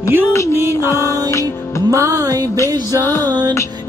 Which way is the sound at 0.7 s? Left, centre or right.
Left.